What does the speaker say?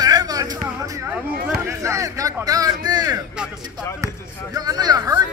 Everybody just God damn. Yo, I know y'all heard.